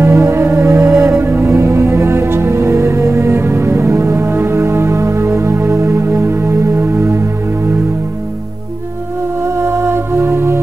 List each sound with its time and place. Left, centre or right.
0.0 s music: right
9.6 s music: right